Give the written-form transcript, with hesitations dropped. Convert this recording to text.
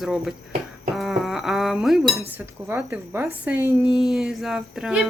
Зробить. А ми будемо святкувати в басейні завтра.